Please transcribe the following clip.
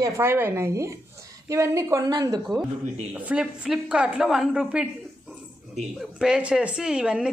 5 అయినాయి. ఇవన్నీ కొన్నందుకు ఫ్లిప్కార్ట్లో 1 రూపీ పే చేసి ఇవన్నీ.